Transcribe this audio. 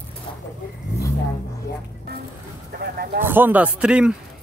Honda Stream.